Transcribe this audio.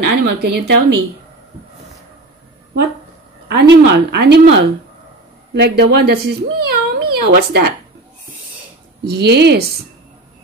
Animal, can you tell me? What animal? Animal. Like the one that says meow, meow. What's that? Yes.